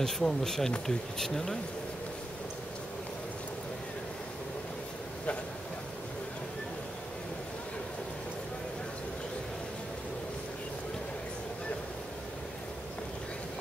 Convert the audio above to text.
Transformers zijn natuurlijk iets sneller.